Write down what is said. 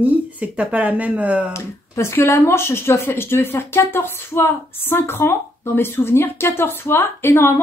C'est que t'as pas la même... Parce que la manche, je devais faire 14 fois 5 rangs dans mes souvenirs, 14 fois, et normalement,